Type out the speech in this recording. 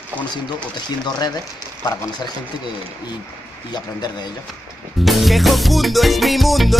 Conociendo o tejiendo redes para conocer gente y aprender de ellos. Que Jocundo es mi mundo.